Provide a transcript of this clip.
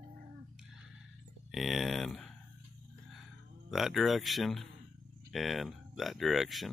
And that direction and that direction.